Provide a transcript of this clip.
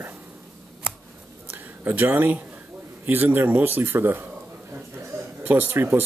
Ajani, he's in there mostly for the +3/+3.